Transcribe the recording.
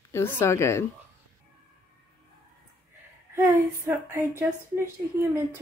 It was so good. Hi, so I just finished taking a midterm.